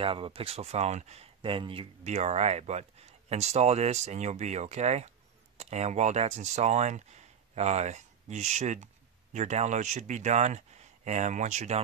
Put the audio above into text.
Have a Pixel phone, then you'd be alright. But install this and you'll be okay. And while that's installing, your download should be done. And once you're done